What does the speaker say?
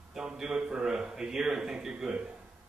Don't do it for a year and think you're good.